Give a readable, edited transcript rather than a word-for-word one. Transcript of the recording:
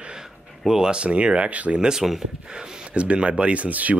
A little less than a year, actually. And this one has been my buddy since she